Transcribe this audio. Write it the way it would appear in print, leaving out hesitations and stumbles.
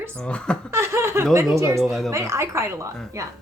너 너가 Many tears. 너가 너가. I cried a lot. Yeah.